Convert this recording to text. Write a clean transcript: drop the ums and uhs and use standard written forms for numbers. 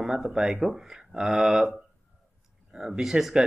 तपाईँको विशेष गरी।